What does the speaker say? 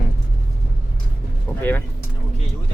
โอเคไหม โอเคอยู่.